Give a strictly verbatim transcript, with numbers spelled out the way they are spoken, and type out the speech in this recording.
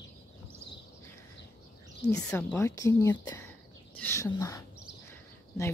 Ни собаки нет. Тишина.